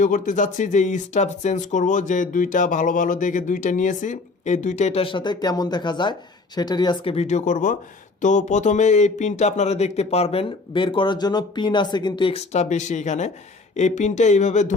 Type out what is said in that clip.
করতে যাচ্ছি যে স্টাফ চেঞ্জ করব, যে দুইটা ভালো ভালো দেখে দুইটা নিয়েছি, এই দুইটা এটার সাথে কেমন দেখা যায় সেটারই আজকে ভিডিও করব। তো প্রথমে এই পিনটা আপনারা দেখতে পারবেন, বের করার জন্য পিন আছে কিন্তু এক্সট্রা বেশি এখানে। এই পিনটা এইভাবে।